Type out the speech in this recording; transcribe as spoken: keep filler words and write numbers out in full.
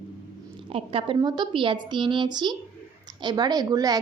এক কাপের মতো পেঁয়াজ দিয়ে নিয়েছি। এবার এগুলো।